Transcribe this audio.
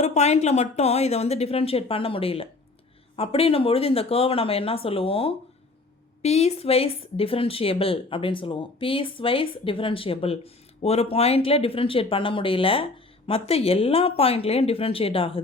ஒரு பாயிண்டில் மட்டும் இதை வந்து டிஃப்ரென்ஷியேட் பண்ண முடியல. அப்படின்னும் பொழுது இந்த கேர்வை நம்ம என்ன சொல்லுவோம்? Piece wise differentiable அப்படின்னு சொல்லுவோம். Piece wise differentiable. ஒரு பாயிண்டில் டிஃப்ரென்ஷியேட் பண்ண முடியல, மற்ற எல்லா பாயிண்ட்லேயும் டிஃப்ரென்ஷியேட் ஆகுது.